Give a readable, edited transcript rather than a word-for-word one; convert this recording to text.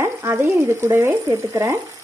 அதையும் இது கூடவே சேர்த்துக்கிறேன்.